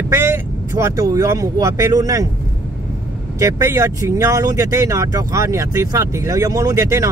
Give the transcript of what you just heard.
Peb txhua tus yuav mus ua peb lub neej, ces peb yuav tsis nyob lub ntiaj teb no rau qhov niam txiv faj tim lawv yuav muab lub ntiaj teb no.